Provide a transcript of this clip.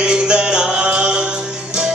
That I.